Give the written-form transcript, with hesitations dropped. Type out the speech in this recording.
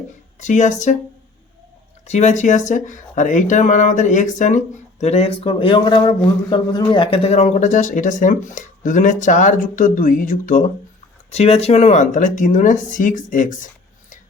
3 আসছে, 3/3 আসছে। আর এইটার মান আমাদের এক্স জানি, তো এটা এক্স করবো। এই অঙ্কটা আমরা বহু বিকল্প ধর্মী একের দাগের অঙ্কটা জাস্ট এটা সেম, 2 দুনে 4 যুক্ত 2 যুক্ত 3/3 মানে 1, তাহলে 3 দুনে 6 এক্স।